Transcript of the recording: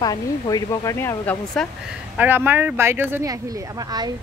পানী ভৰি দিবৰ কাৰণে আৰু গামোচা। আৰু আমাৰ বাইদেউজনী আহিলে, আমাৰ আই।